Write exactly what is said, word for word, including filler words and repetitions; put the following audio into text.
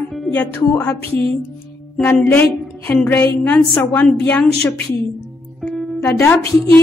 Yathu hapi ngan lej Henry ngan sawan biang shapi. Lada pi.